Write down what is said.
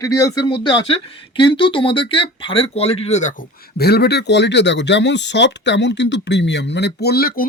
মেটেরিয়ালসের মধ্যে আছে, কিন্তু তোমাদেরকে ফাড়ের কোয়ালিটিটা দেখো, ভেলভেটের কোয়ালিটিটা দেখো, যেমন সফট তেমন কিন্তু প্রিমিয়াম, মানে পরলে কোনো